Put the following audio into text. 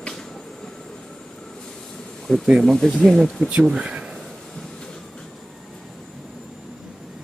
Крутые магазины от кутюр.